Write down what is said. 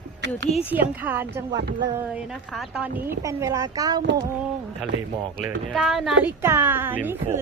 อยู่ที่เชียงคานจังหวัดเลยนะคะ ตอนนี้เป็นเวลา 9 โมง ทะเลหมอกเลยเนี่ย 9 นาฬิกา ริมโข นี่คือ